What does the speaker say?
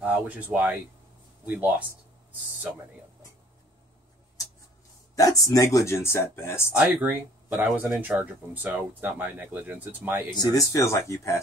Which is why we lost so many of them. That's negligence at best. I agree, but I wasn't in charge of them, so it's not my negligence. It's my ignorance. See, this feels like you passed.